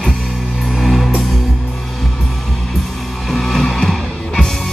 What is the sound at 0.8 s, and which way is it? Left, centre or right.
Music, centre.